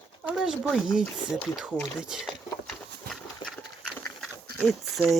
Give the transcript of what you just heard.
Але ж боїться, підходить. І цей.